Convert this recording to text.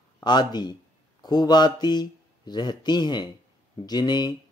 आदि खूब आती रहती हैं, जिन्हें।